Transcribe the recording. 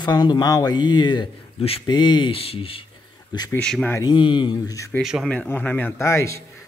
Falando mal aí dos peixes marinhos, dos peixes ornamentais.